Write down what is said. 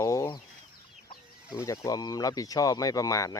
รู้จักความรับผิดชอบไม่ประมาทนะ